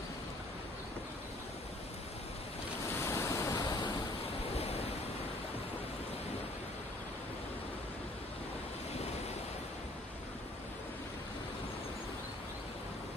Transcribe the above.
(no speech)